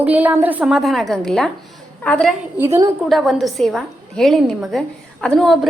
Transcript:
ಹೋಗಲಿಲ್ಲ ಅಂದ್ರೆ ಸಮಾಧಾನ ಆಗಂಗಿಲ್ಲ. ಆದರೆ ಇದನ್ನು ಕೂಡ ಒಂದು ಸೇವಾ ಹೇಳೀನಿ ನಿಮಗೆ. ಅದನ್ನು ಒಬ್ರು.